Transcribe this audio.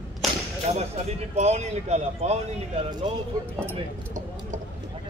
शाबाश, अभी भी पाँव नहीं निकाला, पाँव नहीं निकाला। 9 फुट मूवमेंट।